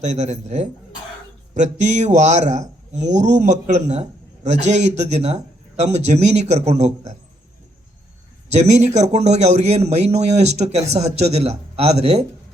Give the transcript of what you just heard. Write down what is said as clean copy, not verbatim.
ಇದ್ದಾರೆ ಅಂದರೆ, ಪ್ರತಿ ವಾರ ಮೂರೂ ಮಕ್ಕಳನ್ನ ರಜೆ ಇದ್ದ ದಿನ ತಮ್ಮ ಜಮೀನಿಗೆ ಕರ್ಕೊಂಡು ಹೋಗ್ತಾರೆ. ಜಮೀನಿಗೆ ಕರ್ಕೊಂಡು ಹೋಗಿ ಅವ್ರಿಗೇನು ಮೈ ನೋಯುವಷ್ಟು ಕೆಲಸ ಹಚ್ಚೋದಿಲ್ಲ, ಆದರೆ.